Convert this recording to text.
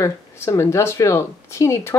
Some industrial teeny